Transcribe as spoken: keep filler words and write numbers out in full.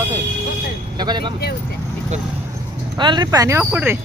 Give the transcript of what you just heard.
ಅಲ್ರಿಪ್ಪ, ನೀವು ಕೊಡ್ರಿ.